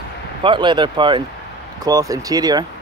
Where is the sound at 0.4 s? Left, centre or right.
Centre.